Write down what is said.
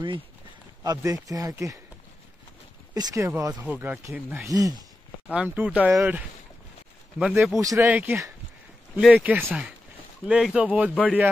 हुई। अब देखते हैं कि इसके बाद होगा कि नहीं। I am too tired. बंदे पूछ रहे हैं कि लेक कैसा है। लेक तो बहुत बढ़िया।